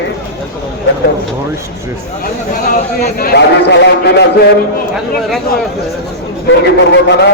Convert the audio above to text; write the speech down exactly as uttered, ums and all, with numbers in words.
কাজী সালাউদ্দিন আছেন, টঙ্গী পূর্ব থানা।